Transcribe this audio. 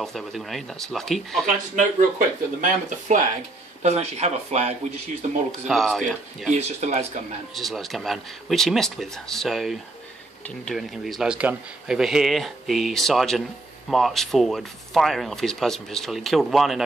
There with the grenade, that's lucky. Oh, can I just note real quick that the man with the flag doesn't actually have a flag, we just use the model because it looks good. Yeah. He is just a lasgun man. He's just a lasgun man, which he missed with, so didn't do anything with his lasgun. Over here, the sergeant marched forward, firing off his plasma pistol. He killed one in